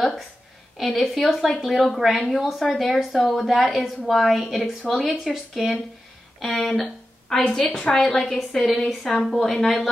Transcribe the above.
Looks, and it feels like little granules are there, so that is why it exfoliates your skin. And I did try it, like I said, in a sample, and I